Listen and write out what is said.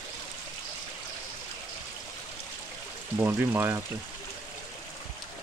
Bom demais, rapaz.